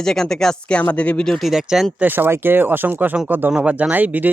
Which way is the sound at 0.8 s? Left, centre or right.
Left.